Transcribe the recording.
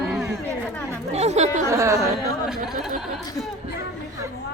เรียนขนาดนั้นเลย ยากไหมคะเพราะว่า